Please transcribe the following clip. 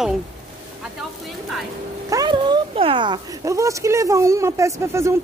Até o fim ele vai. Caramba! Eu vou acho que levar uma peça pra fazer um